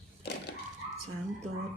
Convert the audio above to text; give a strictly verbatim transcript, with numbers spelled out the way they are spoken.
สามตัว